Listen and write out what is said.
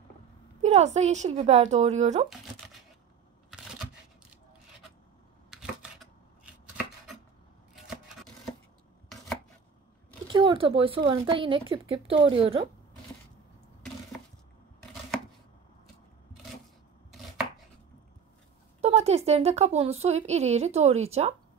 Biraz da yeşil biber doğruyorum. 2 orta boy soğanı da yine küp küp doğruyorum. Domateslerin de kabuğunu soyup iri iri doğrayacağım.